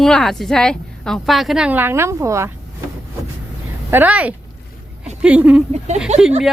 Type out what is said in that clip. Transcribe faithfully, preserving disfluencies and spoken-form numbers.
รหัสสิใช่เอาป้าขึ้นนั่งล้างน้ำผัว ไปเลย พิง พิงเดียว.